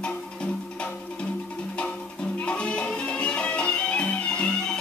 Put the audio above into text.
(no speech)